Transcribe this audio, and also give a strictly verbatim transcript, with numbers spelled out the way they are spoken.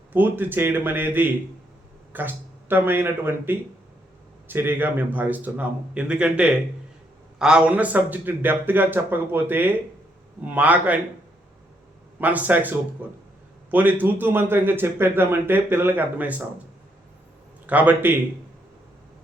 పూర్తి చేయడం అనేది కష్టమైనటువంటి చర్యగా మేము భావిస్తున్నాము. ఎందుకంటే ఆ ఉన్న సబ్జెక్ట్ని డెప్త్గా చెప్పకపోతే మాకు మనస్సాక్షి ఒప్పుకోదు. పోనీ తూతూ మంత్రంగా చెప్పేద్దామంటే పిల్లలకి అర్థమై సావదు. కాబట్టి.